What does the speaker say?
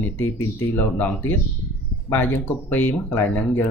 នាទី2នាទីលោតម្ដងទៀត។ បាទយើង copy មកកន្លែងហ្នឹងយើង។